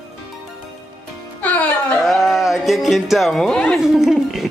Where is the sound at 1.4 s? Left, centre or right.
Centre.